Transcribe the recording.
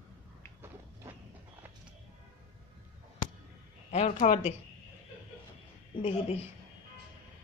এবার খাবার দে, দেখি দেখি।